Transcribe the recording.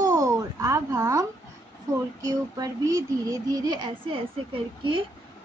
4। अब हम 4 के ऊपर भी धीरे धीरे ऐसे ऐसे करके।